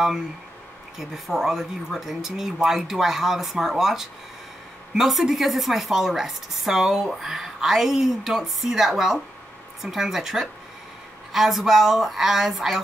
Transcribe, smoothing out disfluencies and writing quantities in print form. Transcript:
Okay, before all of you rip into me, why do I have a smartwatch? Mostly because it's my fall arrest. So I don't see that well. Sometimes I trip. As well as I